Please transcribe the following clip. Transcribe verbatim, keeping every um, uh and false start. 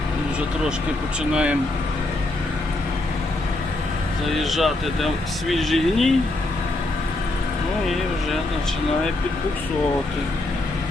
Вже трошки починаємо заїжджати, де свіжий гній. Ну і вже починає підбуксовувати.